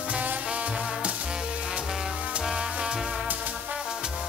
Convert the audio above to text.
(no speech)